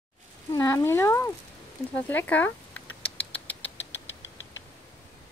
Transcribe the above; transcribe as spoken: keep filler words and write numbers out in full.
Na, Milo? Ist was lecker?